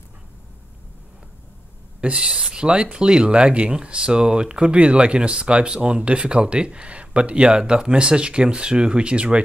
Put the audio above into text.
It's slightly lagging, so it could be like, you know, Skype's own difficulty, but yeah, the message came through, which is right.